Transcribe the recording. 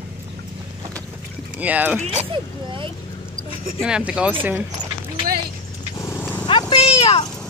Yeah. Did you just say Greg? I'm going to have to go soon. Greg. Happy!